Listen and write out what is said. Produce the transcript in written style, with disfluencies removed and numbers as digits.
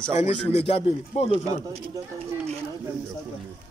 Ẹni sùn lè jábèrè bóòlù oṣù mọ̀. Ìjọ tó ní ìmọ̀ náà gbà mí ságbà.